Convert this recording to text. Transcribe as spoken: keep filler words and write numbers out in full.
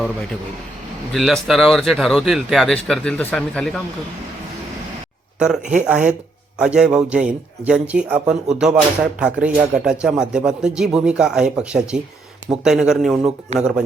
बैठक होईल? जिल्हा स्तरावरचे ठरवतील, ते आदेश करतील तसं आम्ही खाली काम करू. तर हे आहेत अजय भाऊ जैन, ज्यांची आपण उद्धव बाळासाहेब ठाकरे या गटाच्या माध्यमातून जी भूमिका आहे पक्षाची मुक्ताईनगर निवडणूक नगरपंचायत.